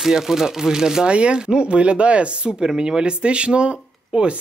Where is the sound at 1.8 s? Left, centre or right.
Right.